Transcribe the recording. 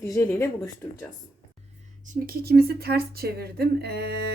Jeli ile buluşturacağız. Şimdi kekimizi ters çevirdim.